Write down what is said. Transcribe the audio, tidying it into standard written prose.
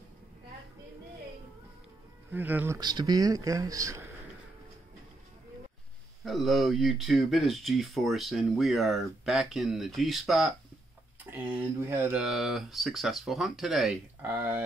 That looks to be it, guys. Hello, YouTube. It is GForce, and we are back in the G-Spot, and we had a successful hunt today. I